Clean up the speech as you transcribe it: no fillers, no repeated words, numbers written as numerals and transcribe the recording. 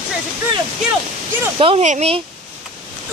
Get him! Get him! Get him! Don't hit me.